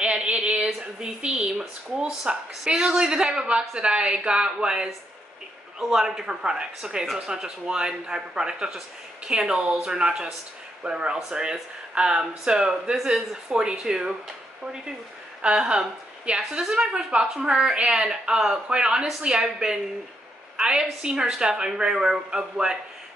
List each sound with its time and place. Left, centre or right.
0.0 s a sound: right
0.7 s a woman's voice: centre
15.6 s a woman's voice: centre